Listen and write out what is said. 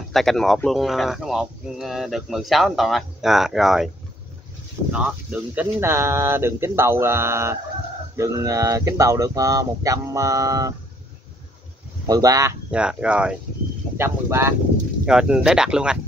Tay cành 1 luôn. Cành số 1 được 16 anh Toàn ơi. À rồi. Đó, đường kính bầu là đường kính bầu được 113. Dạ rồi. 113. Rồi để đặt luôn anh.